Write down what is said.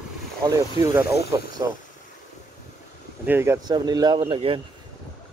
Only a few that open. So, and here you got 7-Eleven again.